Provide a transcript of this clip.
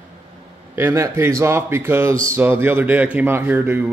And that pays off because the other day I came out here to